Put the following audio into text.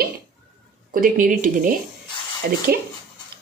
ಕುದಿಯಕ್ಕೆ ನೀರಿಟ್ಟಿದ್ದೀನಿ. ಅದಕ್ಕೆ.